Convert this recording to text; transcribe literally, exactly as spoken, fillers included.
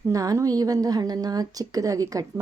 ನಾನು ಈ ಒಂದು ಹಣ್ಣನ್ನು ಚಿಕ್ಕದಾಗಿ ಕಟ್.